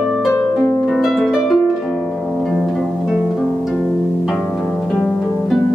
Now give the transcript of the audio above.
(no speech)